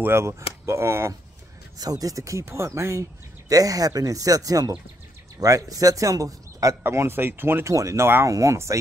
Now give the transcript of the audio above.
Whoever. But so this the key part, man. That happened in September, right? September, I want to say 2020. No, I don't want to say.